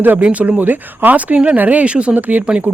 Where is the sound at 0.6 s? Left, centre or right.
Right.